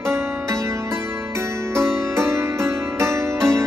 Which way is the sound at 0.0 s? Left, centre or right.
Right.